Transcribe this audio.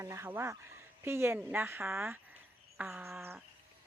นะคะว่าพี่เย็นนะคะ